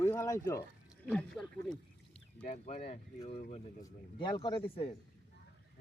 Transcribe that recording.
তুই ফালাইছো? একবার করি। দেখবানে কি হইব না দেখবানে। ডেল করে দিছে।